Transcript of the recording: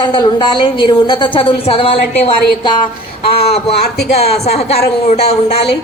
ఉండాలి. వీరు ఉన్నత చదువులు చదవాలంటే వారి యొక్క ఆర్థిక సహకారం కూడా ఉండాలి.